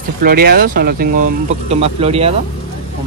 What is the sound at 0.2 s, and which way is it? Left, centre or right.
Speech, right.